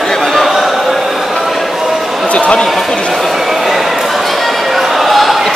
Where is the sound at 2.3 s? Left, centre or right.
Left.